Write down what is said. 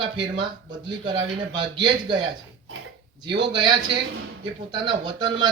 ફેરમાં બદલી કરાવીને ભાગ્યે જ ગયા છે. જેઓ ગયા છે એ પોતાના વતનમાં.